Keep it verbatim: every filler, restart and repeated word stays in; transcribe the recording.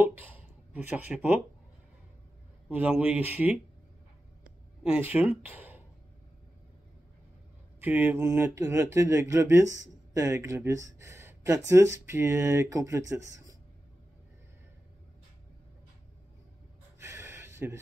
Vous cherchez pas. Vous envoyez chier. Insulte. Puis vous me traitez de globis, euh, globis, platiste, puis euh, complotiste. C'est